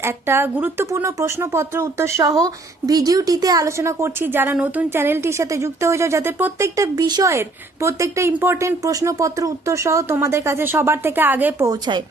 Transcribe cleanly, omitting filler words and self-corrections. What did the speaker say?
একটা গুরুত্বপূর্ণ প্রশ্নপত্র উত্তর সহ ভিডিওটিতে আলোচনা করছি। যারা নতুন চ্যানেলটির সাথে যুক্ত হয়ে যাও, যাতে প্রত্যেকটা বিষয়ের প্রত্যেকটা ইম্পর্টেন্ট প্রশ্নপত্র উত্তর সহ তোমাদের কাছে সবার থেকে আগে পৌঁছায়।